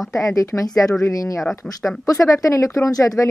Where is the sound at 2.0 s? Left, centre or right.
Left.